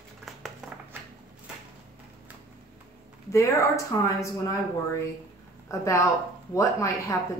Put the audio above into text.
There are times when I worry about what might happen.